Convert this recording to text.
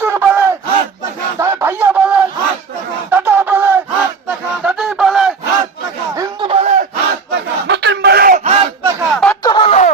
বলে, তার ভাইয়া বলে, দাদা বলে, দাদি বলে, হিন্দু বলে, মুসলিম বলে, বাচ্চা বলো।